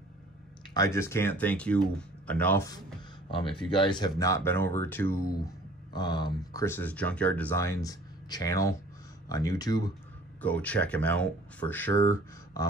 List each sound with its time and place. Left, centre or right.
0.7 s speech: centre
10.4 s speech: centre